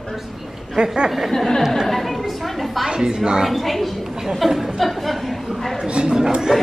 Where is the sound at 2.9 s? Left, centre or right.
Right.